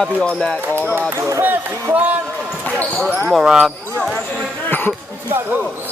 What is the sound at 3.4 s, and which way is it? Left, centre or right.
Speech, centre.